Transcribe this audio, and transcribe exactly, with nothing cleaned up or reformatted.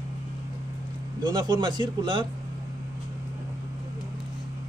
De una forma circular.